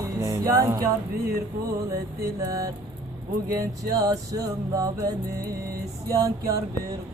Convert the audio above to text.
İsyankar bir kul ettiler. Bu genç yaşımda beni isyankar bir